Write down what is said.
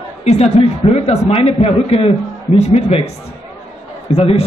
Ist natürlich blöd, dass meine Perücke nicht mitwächst. Ist natürlich